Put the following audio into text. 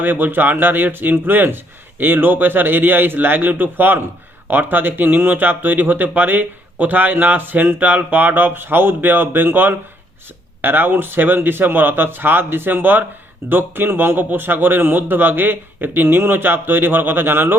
বলছে under its influence a low pressure area is likely to form, অর্থাৎ একটি নিম্নচাপ তৈরি হতে পারে কোথায় না central part of south Bay of Bengal around 7 December, অর্থাৎ 7 ডিসেম্বর দক্ষিণ বঙ্গোপসাগরের মধ্যভাগে একটি নিম্নচাপ তৈরি হওয়ার কথা জানালো।